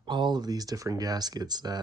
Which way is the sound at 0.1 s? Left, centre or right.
Centre.